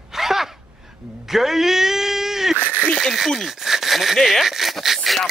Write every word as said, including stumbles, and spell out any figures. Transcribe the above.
Ha! Gay! Pie in Poenie. Nee, hè? Ja.